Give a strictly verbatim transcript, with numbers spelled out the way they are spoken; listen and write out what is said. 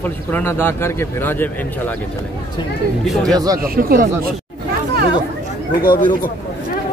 शुक्राना अदा करके फिर आज इंशाअल्लाह आगे चलेंगे। ठीक हो गया? शुक्र। रुको रुको, अभी रुको।